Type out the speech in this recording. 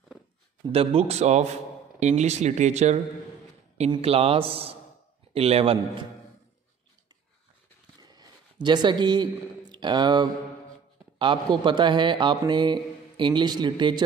the books of English literature in class 11th. जैसा कि आपको पता है, आपने इंग्लिश लिटरेचर।